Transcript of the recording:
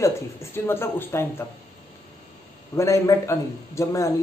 A thief, still मतलब उस time तक। When I met Anil, जब मैं अनिल।